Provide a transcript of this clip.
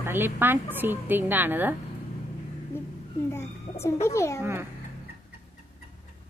Lip and cheek ടിന്റാണിത്. എന്താ? ചുണ്ടിരിയാവോ?